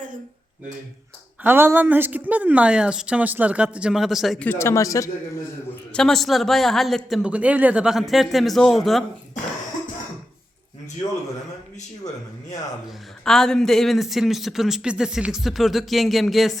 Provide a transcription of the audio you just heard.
Neyi? Havaalanına hiç gitmedin mi ayağa? Şu çamaşırları katlayacağım arkadaşlar. 2-3 çamaşır. Giderken ben seni götüreceğim. Çamaşırları bayağı hallettim bugün. Evlerde bakın tertemiz oldu. İnci yolu göremem, bir şey göremem. Niye ağlıyorsun da? Abim de evini silmiş süpürmüş. Biz de sildik süpürdük. Yengem gelsin.